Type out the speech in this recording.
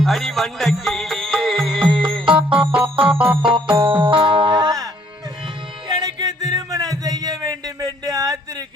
அடி வண்ண கிளியே. எனக்கு திருமணம் செய்ய வேண்டும் என்று ஆத்திருக்கு.